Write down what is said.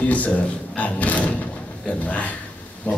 Angin genah.